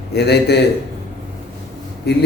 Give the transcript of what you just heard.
ఏదైతే పిల్లి.